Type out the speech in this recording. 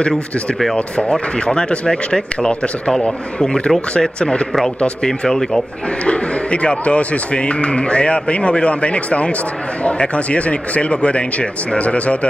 Darauf, dass der Beat fährt. Wie kann er das wegstecken? Lässt er sich da unter Druck setzen oder prallt das bei ihm völlig ab? Ich glaube, das ist für ihn, ja, bei ihm habe ich da am wenigsten Angst. Er kann sich irrsinnig selber gut einschätzen. Also das hat